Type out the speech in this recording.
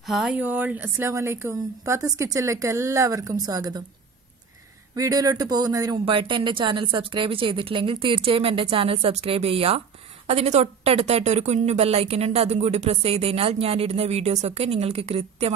Hi all, അസ്സലാമു അലൈക്കും. പാത്തൂസ് കിച്ചണിലേക്ക് എല്ലാവർക്കും സ്വാഗതം. വീഡിയോയിലോട്ട് പോകുന്നതിന് മുമ്പായിട്ട് എന്റെ ചാനൽ സബ്സ്ക്രൈബ് ചെയ്തിട്ടില്ലെങ്കിൽ തീർച്ചയായും എന്റെ ചാനൽ സബ്സ്ക്രൈബ് ചെയ്യുക. അതിന് തൊട്ടടുത്തായിട്ട് ഒരു കുഞ്ഞു ബെല്ലൈക്കൻ ഉണ്ട്, അതും കൂടി പ്രസ് ചെയ്ത് കഴിഞ്ഞാൽ ഞാനിടുന്ന വീഡിയോസൊക്കെ നിങ്ങൾക്ക് കൃത്യമായി